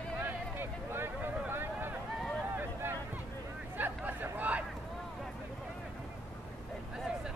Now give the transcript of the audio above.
Seth, right.